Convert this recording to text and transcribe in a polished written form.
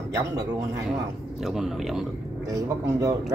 Giống được luôn anh hai đúng không? Đúng, mình làm giống được. Thì bắt con vô.